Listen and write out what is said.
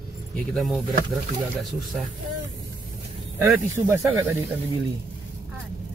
Ya kita mau gerak-gerak juga agak susah. Ada tisu basah nggak tadi Tante Billy? Ada.